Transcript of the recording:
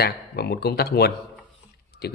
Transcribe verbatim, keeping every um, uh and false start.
Sạc và một công tắc nguồn. Thì.